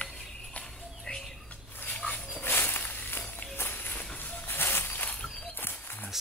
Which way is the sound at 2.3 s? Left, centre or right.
Left.